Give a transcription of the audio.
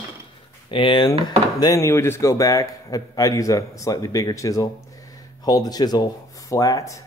And then you would just go back. I'd use a slightly bigger chisel. Hold the chisel flat.